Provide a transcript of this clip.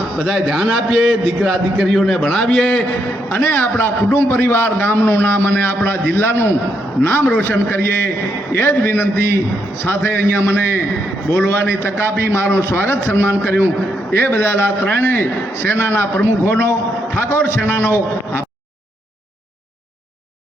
બધાએ ધ્યાન આપીએ, દીકરા દીકરીઓને ભણાવીએ અને આપણા કુટુંબ પરિવાર, ગામનું નામ અને આપણા જિલ્લાનું નામ રોશન કરીએ. એ જ વિનંતી સાથે અહીંયા મને બોલવાની તક આપી, મારું સ્વાગત સન્માન કર્યું એ બદલ આ ત્રણેય સેનાના પ્રમુખોનો, ઠાકોર સેનાનો.